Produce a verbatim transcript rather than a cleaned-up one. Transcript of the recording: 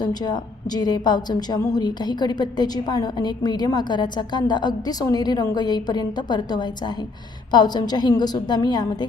चमचा जिरे, पाव चमचा मोहरी, काही कढीपत्त्याची पानं आणि एक मीडियम आकाराचा कांदा अगदी सोनेरी रंग येईपर्यंत परतवायचा आहे. पाव चमचा हिंगसुद्धा मी यामध्ये.